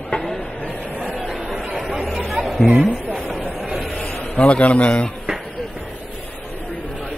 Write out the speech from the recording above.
ஆளை காணுமே.